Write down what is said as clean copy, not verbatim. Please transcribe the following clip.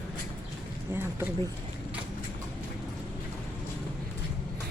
Yan, tubig.